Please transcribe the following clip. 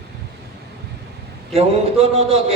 કે ઊંઘતો નહોતો કે.